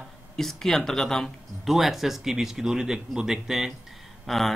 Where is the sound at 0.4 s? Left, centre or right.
Centre.